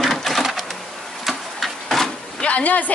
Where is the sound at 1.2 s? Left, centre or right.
Centre.